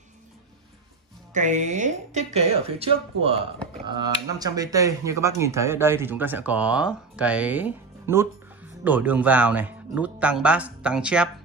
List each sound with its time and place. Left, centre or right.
1.3 s speech: centre